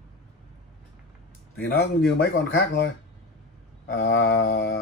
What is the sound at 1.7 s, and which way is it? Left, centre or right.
Speech, left.